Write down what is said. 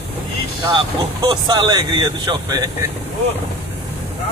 Acabou essa alegria do chofer.